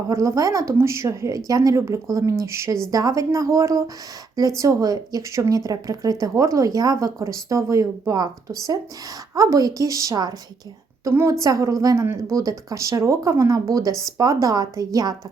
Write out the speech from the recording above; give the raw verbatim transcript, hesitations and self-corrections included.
Горловина, тому що я не люблю, коли мені щось давить на горло. Для цього, якщо мені треба прикрити горло, я використовую бактуси або якісь шарфики. Тому ця горловина буде така широка, вона буде спадати, я так.